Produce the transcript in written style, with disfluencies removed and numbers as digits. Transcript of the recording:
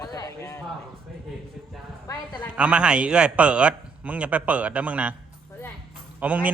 เอามาให้เอื้อยเปิด มึงอย่าไปเปิดนะมึงนะ อ๋อ มึงมี